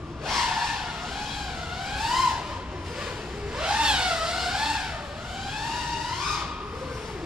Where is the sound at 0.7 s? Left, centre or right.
Centre.